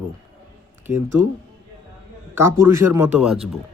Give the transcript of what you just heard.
কিন্তু কাপুরুষের মতো বাঁচবো।